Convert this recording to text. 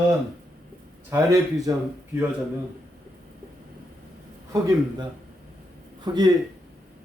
자연에 비유하자면 흙입니다. 흙이.